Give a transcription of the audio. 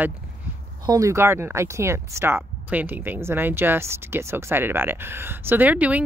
A whole new garden. I can't stop planting things and I just get so excited about it. So they're doing